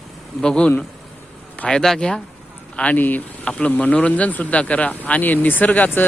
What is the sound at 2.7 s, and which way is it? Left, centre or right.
Speech, left.